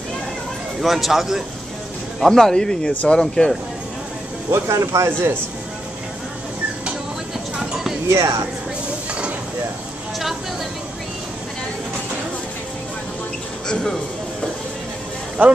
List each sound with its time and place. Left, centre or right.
0.7 s a man's voice: centre
2.1 s speech: centre
4.5 s speech: right
7.5 s clip-clop: centre
8.1 s speech: right
15.4 s speech: right